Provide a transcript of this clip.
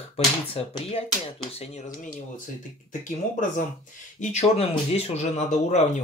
Позиция приятнее, то есть они размениваются таким образом. И черному здесь уже надо уравнивать.